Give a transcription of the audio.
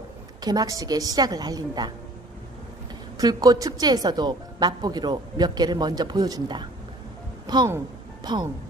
개막식의 시작을 알린다. 불꽃 축제에서도 맛보기로 몇 개를 먼저 보여준다. 펑, 펑.